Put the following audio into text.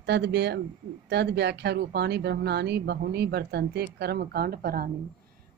तद्व्याख्यारूपाणि ब्राह्मणानि बहूनि वर्तन्ते कर्मकाण्डपराणि।